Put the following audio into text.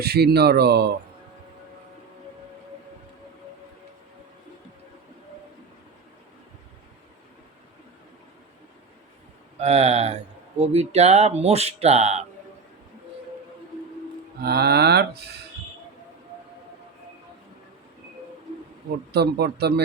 সিনর। কবিতা monster. আর প্রথম প্রথমে।